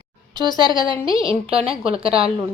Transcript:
చూసారు కదండి, ఇంట్లోనే గులకరాళ్ళు.